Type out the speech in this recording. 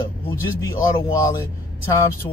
Who just beat Otto Wallin times 2.